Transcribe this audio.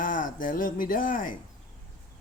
แต่เลิกไม่ได้